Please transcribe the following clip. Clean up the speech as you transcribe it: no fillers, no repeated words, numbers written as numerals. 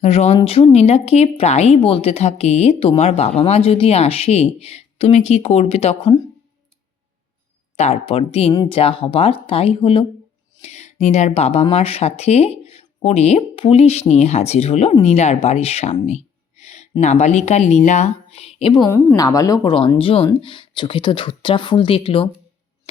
রঞ্জন নীলাকে প্রায়ই বলতে থাকে, তোমার বাবা মা যদি আসে তুমি কি করবে তখন? তারপর দিন যা হবার তাই হলো। নীলার বাবা মার সাথে করে পুলিশ নিয়ে হাজির হলো নীলার বাড়ির সামনে। নাবালিকা লীলা এবং নাবালক রঞ্জন চোখে তো ধুতরা ফুল দেখল।